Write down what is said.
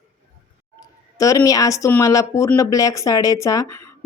तर मी आज तुम्हाला पूर्ण ब्लॅक साड्याचा.